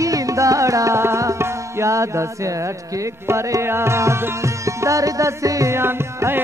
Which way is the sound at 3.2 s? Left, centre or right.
Right.